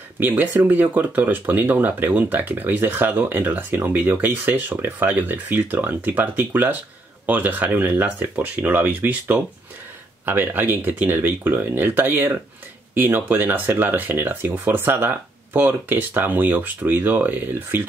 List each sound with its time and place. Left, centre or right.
0.2 s speech: right